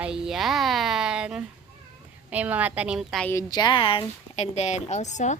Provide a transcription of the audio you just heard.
Ayan. May mga tanim tayo dyan. And then also,